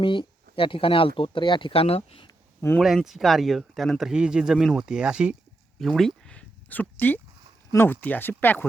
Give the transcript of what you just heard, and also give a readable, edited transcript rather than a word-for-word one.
मी या ठिकाणी आलतो तर या ठिकाणं मुळ्यांची कार्य, त्यानंतर ही जी जमीन होती अशी एवढी सुट्टी नव्हती, अशी पॅक होती.